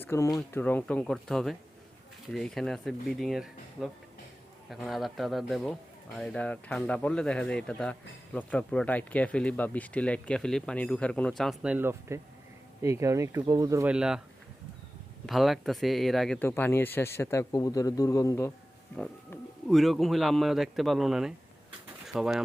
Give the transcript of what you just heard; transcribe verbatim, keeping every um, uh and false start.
করবো, একটু রং টং করতে হবে। এই যে এখানে আছে বিডিংয়ের লফট, এখন আদার টাদার দেবো। আর এটা ঠান্ডা পড়লে দেখা যায় এটা তা লফটটা পুরো টাইট খেয়ে ফেলি বা বৃষ্টি লাইট খেয়ে ফেলি, পানি ঢুকার কোনো চান্স নাই লফটে। এই কারণে একটু কবুতর পাইলা ভাল লাগতেছে। এর আগে তো পানি এসে আসছে, তা কবুতরের দুর্গন্ধ ওই রকম হইলে আম্মাও দেখতে পারলো না নে। সবাই।